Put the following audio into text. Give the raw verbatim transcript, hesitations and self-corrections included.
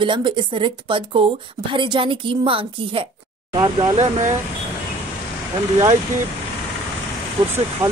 विलंब इस रिक्त पद को भरे जाने की मांग की है। कार्यालय में M V I की कुर्सी खाली।